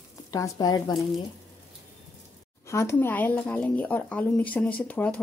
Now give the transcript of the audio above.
Transparent बनेंगे। हाथों में ऑयल लगा लेंगे और आलू मिक्सचर में से थोड़ा थोड़ा।